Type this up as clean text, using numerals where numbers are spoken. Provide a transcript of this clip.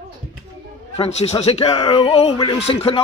Francis has a go. Oh, Williamson could not.